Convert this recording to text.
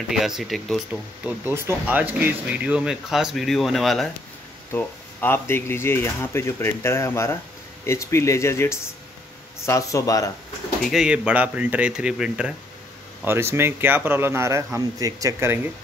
TRC take दोस्तों। तो दोस्तों आज की इस वीडियो में ख़ास वीडियो होने वाला है। तो आप देख लीजिए यहाँ पे जो प्रिंटर है हमारा HP LaserJet 712, ठीक है। ये बड़ा printer A3 printer है और इसमें क्या प्रॉब्लम आ रहा है हम चेक करेंगे।